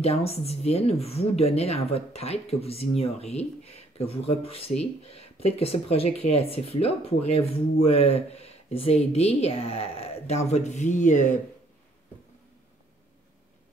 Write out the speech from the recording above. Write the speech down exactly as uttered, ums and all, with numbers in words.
Guidance divine vous donnait dans votre tête, que vous ignorez, que vous repoussez. Peut-être que ce projet créatif-là pourrait vous euh, aider à, dans votre vie euh,